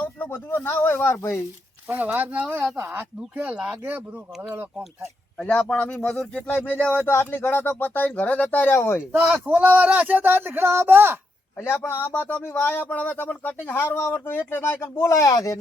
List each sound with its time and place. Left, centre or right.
0.0 s speech: left
1.1 s speech: left
1.9 s speech: right
3.3 s speech: centre
5.4 s speech: centre
6.5 s speech: left
7.0 s speech: left
9.1 s speech: centre
11.5 s speech: left